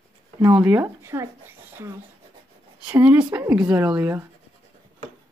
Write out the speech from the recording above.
Ne oluyor? Çok güzel. Senin resmin mi güzel oluyor?